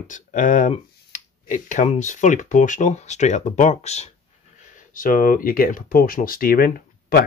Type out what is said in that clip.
It comes fully proportional straight out the box, so you're getting proportional steering.